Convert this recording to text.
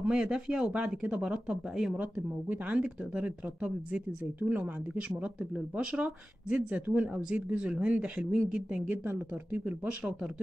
مية دافيه، وبعد كده برطب باي مرطب موجود عندك. تقدري ترطبي بزيت الزيتون لو ما عندكيش مرطب للبشره، زيت زيتون أو زيت جوز الهند حلوين جدا جدا لترطيب البشرة وترطيب.